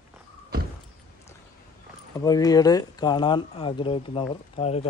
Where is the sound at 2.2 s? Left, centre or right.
Centre.